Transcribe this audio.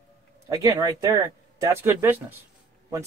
Again, right there, that's good business. When